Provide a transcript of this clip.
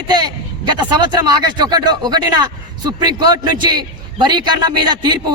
అయితే గత సంవత్సరం ఆగస్టు 1న సుప్రీంకోర్టు నుంచి వర్గీకరణ మీద తీర్పు.